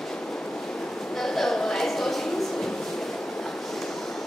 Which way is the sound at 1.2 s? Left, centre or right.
Centre.